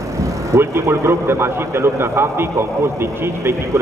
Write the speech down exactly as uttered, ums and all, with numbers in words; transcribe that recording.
Ultimul grup de mașini de luptă Humvee, compus din cinci vehicule.